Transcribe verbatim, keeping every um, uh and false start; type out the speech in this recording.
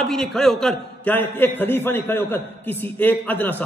ने खड़े होकर, क्या एक खलीफा ने खड़े होकर किसी एक अदना।